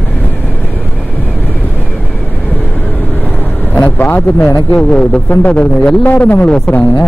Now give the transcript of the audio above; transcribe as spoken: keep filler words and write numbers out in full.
எனக்கு பார்த்துட்டு எனக்கே டிஃப்ரெண்ட்டாக தெரிஞ்சது. எல்லாரும் தமிழ் பேசுகிறாங்க.